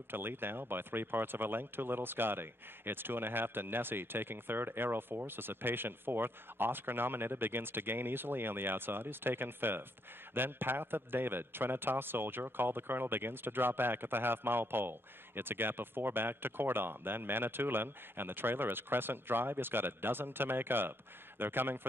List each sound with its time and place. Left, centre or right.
0.1 s a man's voice: right